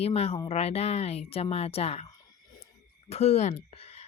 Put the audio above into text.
ที่มาของรายได้จะมาจาก เพื่อน